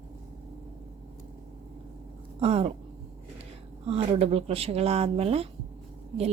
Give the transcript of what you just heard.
6 6 double ಕ್ರೋಶಗಳಾದಮೇಲೆ.